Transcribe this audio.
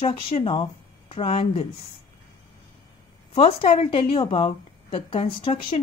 Construction of triangles. First, I will tell you about the construction.